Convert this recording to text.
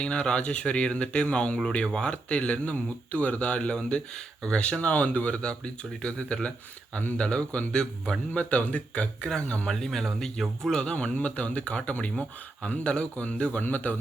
பார்த்தீங்கன்னா ராஜேஸ்வரி இருந்துட்டு அவங்களுடைய வார்த்தையிலேருந்து முத்து வருதா இல்லை வந்து விஷம்தான் வந்து வருதா அப்படின்னு சொல்லிட்டு வந்து தெரில. அந்த அளவுக்கு வந்து வன்மத்தை வந்து கக்குறாங்க. மல்லி மேலே வந்து எவ்வளோ தான் வன்மத்தை வந்து காட்ட முடியுமோ அந்த அளவுக்கு வந்து வன்மத்தை வந்து.